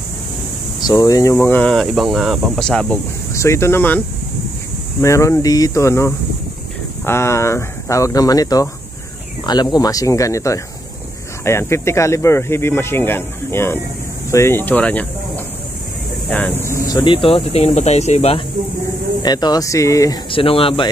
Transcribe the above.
So, yan yung mga ibang pampasabog. So, ito naman, meron dito, no? Tawag naman ito, alam ko machine gun ito eh. Ayan, 50 caliber heavy machine gun. Ayan. So, yun yung itsura niya. Ayan. So, dito, titingin ba tayo sa iba? Ito, sino nga ba?